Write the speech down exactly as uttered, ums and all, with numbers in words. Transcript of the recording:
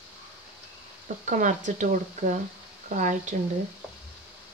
ഒക്കെ മറിച്ചിട്ട് കൊടുക്കുക. ഒക്കെ ആയിട്ടുണ്ട്.